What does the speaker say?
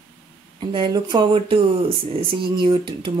And I look forward to seeing you tomorrow.